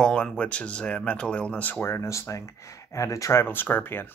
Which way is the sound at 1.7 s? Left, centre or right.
Left.